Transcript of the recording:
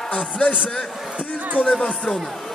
A flesze tylko lewa strona.